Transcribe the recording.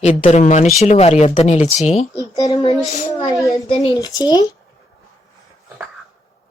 ఇద్దరు మనుషులు వారి యొద్ద నిలిచి, ఇద్దరు మనుషులు వారి యొద్ద నిలిచి.